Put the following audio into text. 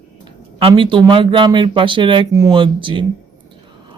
আমি তোমার গ্রামের পাশের এক মুয়াজ্জিন।